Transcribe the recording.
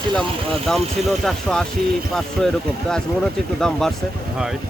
ছিলাম, দাম ছিল 480, 500 এরকম। তো আজ মনে হচ্ছে একটু দাম বাড়ছে। হয়।